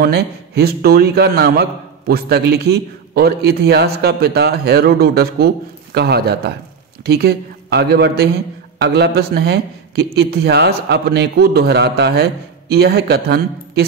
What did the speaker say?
उन्होंने हिस्टोरिका नामक पुस्तक लिखी और इतिहास का पिता हेरोडोटस को कहा जाता है। ठीक है, आगे बढ़ते हैं। अगला प्रश्न है कि इतिहास अपने को दोहराता है, यह कथन किस।